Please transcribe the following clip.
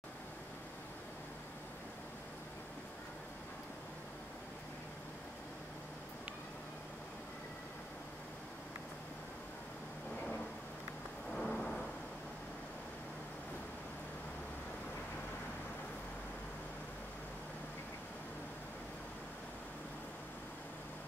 (no speech)